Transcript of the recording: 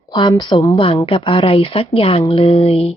ความสมหวังกับอะไรสักอย่างเลย